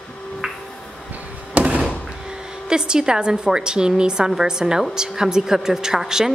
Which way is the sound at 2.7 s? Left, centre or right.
Centre.